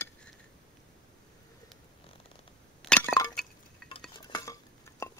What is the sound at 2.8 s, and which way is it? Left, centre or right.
Clink, centre.